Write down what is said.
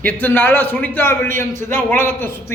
இத்தனை நாளாக சுனிதா வில்லியம்ஸ் தான் உலகத்தை சுற்றி.